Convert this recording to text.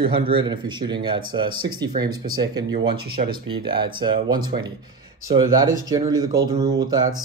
200, and if you're shooting at 60 frames per second, you want your shutter speed at 120. So that is generally the golden rule with that.